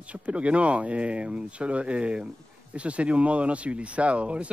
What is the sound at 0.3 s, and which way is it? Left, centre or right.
Speech, right.